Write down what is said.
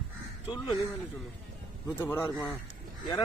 சொல்லு, நீ மேலே சொல்லு. 150 ரூபா இருக்குமா?